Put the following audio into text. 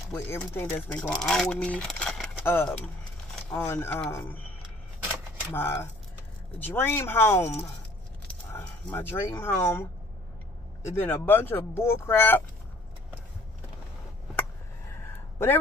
With everything that's been going on with me, on my dream home. My dream home. It's been a bunch of bull crap. But